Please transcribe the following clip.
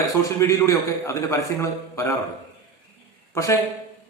Social മീഡിയയിലൂടെയൊക്കെ അതിന്റെ പരസ്യങ്ങൾ വരാറുണ്ട്. പക്ഷേ